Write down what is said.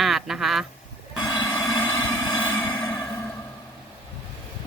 าดนะคะ